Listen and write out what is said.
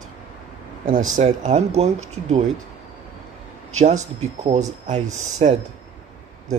And I said, I'm going to do it just because I said that.